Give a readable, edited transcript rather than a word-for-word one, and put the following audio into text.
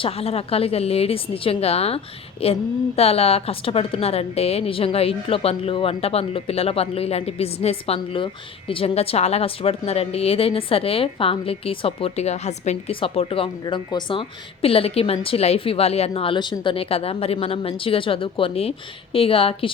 చాలా రకాలుగా లేడీస్ నిజంగా ఎంతలా కష్టపడుతున్నారంటే నిజంగా ఇంట్లో పనులు, వంట పనులు, పిల్లల పనులు, ఇలాంటి బిజినెస్ పనులు నిజంగా చాలా కష్టపడుతున్నారండి. ఏదైనా సరే ఫ్యామిలీకి సపోర్ట్గా, హస్బెండ్కి సపోర్ట్గా ఉండడం కోసం, పిల్లలకి మంచి లైఫ్ ఇవ్వాలి అన్న ఆలోచనతోనే కదా మరి మనం మంచిగా చదువుకొని ఇక.